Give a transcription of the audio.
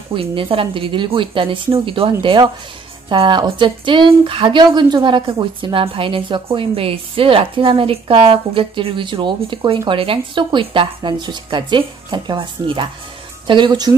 있는 사람들이 늘고 있다는 신호기도 한데요. 자, 어쨌든 가격은 좀 하락하고 있지만 바이낸스와 코인베이스, 라틴 아메리카 고객들을 위주로 비트코인 거래량 치솟고 있다라는 소식까지 살펴봤습니다. 자, 그리고.